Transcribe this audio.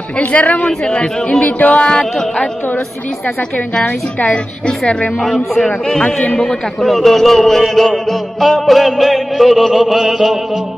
El Cerro de Monserrate. Invito a todos los turistas a que vengan a visitar el Cerro de Monserrate aquí en Bogotá, Colombia. Todo lo bueno, aprende todo lo bueno.